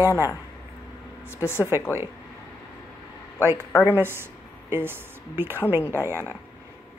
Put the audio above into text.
Diana, specifically. Like, Artemis is becoming Diana.